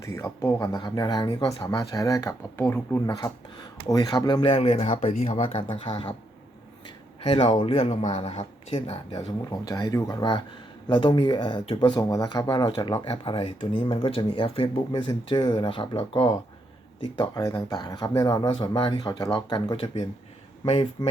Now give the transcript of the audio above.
ถือ Oppo กันนะครับ แนวทางนี้ก็สามารถใช้ได้กับ Oppo ทุกรุ่นนะครับ โอเคครับ เริ่มแรกเลยนะครับ ไปที่คำว่าการตั้งค่าครับ ให้เราเลื่อนลงมานะครับ เช่นเดี๋ยวสมมุติผมจะให้ดูก่อนว่า เราต้องมีจุดประสงค์ก่อนนะครับ ว่าเราจะล็อกแอปอะไร ตัวนี้มันก็จะมีแอป Facebook Messenger นะครับ แล้วก็ TikTok อะไรต่างๆนะครับ แน่นอนว่าส่วนมากที่เขาจะล็อกกันก็จะเป็น ไม่